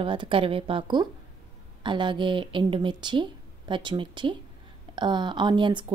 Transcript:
తర్వాత కరివేపాకు, అలాగే ఎండుమిర్చి, పచ్చిమిర్చి, ఆనియన్స్.